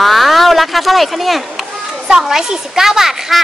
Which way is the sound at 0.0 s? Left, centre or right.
Centre.